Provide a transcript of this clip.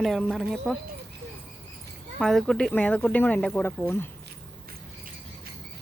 ഇറങ്ങിയപ്പോൾ മേധക്കുട്ടിയും കൂടെ എന്റെ കൂടെ പോന്നു.